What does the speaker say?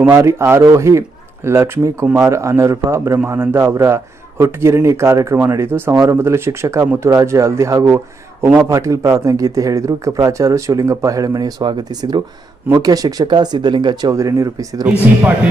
ಕುಮಾರಿ ಆರೋಹಿ ಲಕ್ಷ್ಮೀ ಕುಮಾರ್ ಅನರ್ಪ ಬ್ರಹ್ಮಾನಂದ ಅವರ ಹುಟ್ಗಿರಣಿ ಕಾರ್ಯಕ್ರಮ ನಡೆಯಿತು. ಸಮಾರಂಭದಲ್ಲಿ ಶಿಕ್ಷಕ ಮುತ್ತುರಾಜ ಅಲ್ದಿ ಹಾಗೂ ಉಮಾ ಪಾಟೀಲ್ ಪ್ರಾರ್ಥನೆ ಗೀತೆ ಹೇಳಿದರು. ಪ್ರಾಚಾರ್ಯ ಶಿವಲಿಂಗಪ್ಪ ಹೆಳಮಣಿ ಸ್ವಾಗತಿಸಿದರು. ಮುಖ್ಯ ಶಿಕ್ಷಕ ಸಿದ್ದಲಿಂಗ ಚೌಧರಿ ನಿರೂಪಿಸಿದರು. ಸಿ ಪಾಟೀಲ್.